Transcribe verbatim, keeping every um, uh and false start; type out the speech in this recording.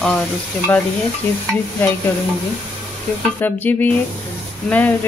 और उसके बाद ये चिप्स भी फ्राई करूँगी, क्योंकि सब्जी भी मैं।